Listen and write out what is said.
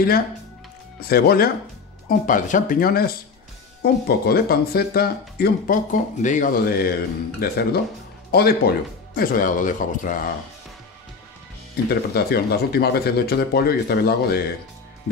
Cebolla, un par de champiñones, un poco de panceta y un poco de hígado de cerdo o de pollo. Eso ya lo dejo a vuestra interpretación. Las últimas veces lo he hecho de pollo y esta vez lo hago de